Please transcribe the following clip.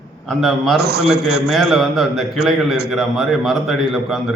அந்த மரத்துக்கு மேலே வந்து அந்த கிளைகள் இருக்கிற மாதிரி மரத்தடியில் உட்கார்ந்து.